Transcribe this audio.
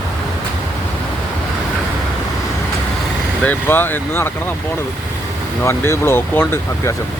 ഇതിപ്പോൾ എന്ന് നടക്കണ സംഭവമാണിത്. ഇന്ന് വണ്ടി ബ്ലോക്കും ഉണ്ട് അത്യാവശ്യം.